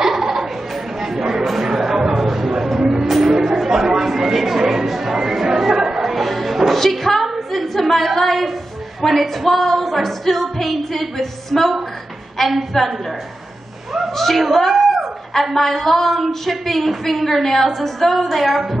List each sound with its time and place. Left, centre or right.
0.0 s laughter: centre
1.0 s a sound: centre
2.8 s music: centre
3.1 s a sound: centre
5.9 s music: centre
14.1 s a woman's voice: centre
14.4 s music: centre